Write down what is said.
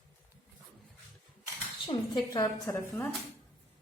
Şimdi tekrar bu tarafını.